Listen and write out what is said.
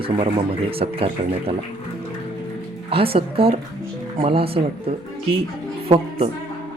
समारंभामध्ये सत्कार करण्यात आला. हा सत्कार मला असं वाटतं की फक्त